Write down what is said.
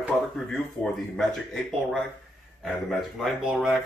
Product review for the Magic 8-Ball Rack and the Magic 9-Ball Rack.